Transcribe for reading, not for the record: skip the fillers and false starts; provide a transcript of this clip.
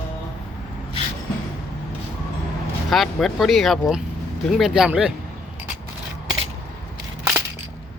ขาดเหมือนพอดีครับผม ถึงเม็ดยำเลย